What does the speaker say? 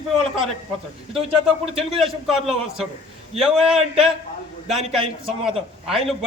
వాళ్ళ కారు ఎక్కిపోతాడు, ఇటు వచ్చేటప్పుడు తెలుగుదేశం కారులో వస్తాడు. ఏమయ్యా అంటే దానికి ఆయనకి సమాధానం. ఆయన.